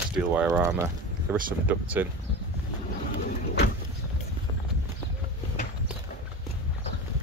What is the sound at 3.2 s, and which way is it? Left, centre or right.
Vehicle, left.